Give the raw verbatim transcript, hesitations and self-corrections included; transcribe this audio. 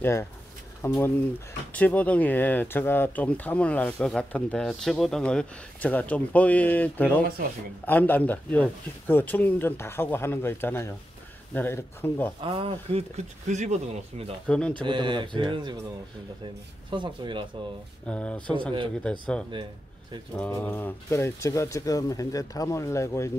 예, 한번 집어등에 제가 좀 탐을 날 것 같은데 집어등을 제가 좀 보이도록. 말씀하신 겁니다. 아닙니다, 아닙니다. 요, 그 충전 다 하고 하는 거 있잖아요. 내가 이렇게 큰 거. 아, 그, 그, 그 집어등은 없습니다. 그거는 집어등은 없어요. 네, 그런 집어등은 없습니다. 저희는 선상 쪽이라서. 어, 선상 네. 쪽이 돼서. 네, 저희 쪽. 어, 그래, 제가 지금 현재 탐을 내고 있는.